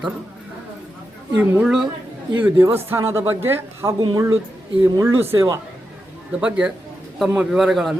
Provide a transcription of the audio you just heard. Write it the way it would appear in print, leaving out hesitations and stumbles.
ಈ ದೇವಸ್ಥಾನದ ಬಗ್ಗೆ ಹಾಗೂ ಈ ಮುಳ್ಳು ಸೇವಾದ ಬಗ್ಗೆ ತಮ್ಮ ವಿವರಗಳನ್ನು.